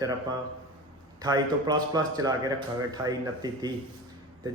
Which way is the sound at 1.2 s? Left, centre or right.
Centre.